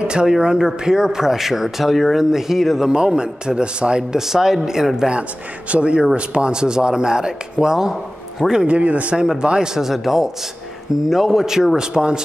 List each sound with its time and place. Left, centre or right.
0.0 s speech: right; by 2.9 s centre
2.9 s speech: right
4.2 s speech: centre
5.7 s speech: right
8.6 s a man's voice: right
9.4 s speech: right
9.8 s speech: centre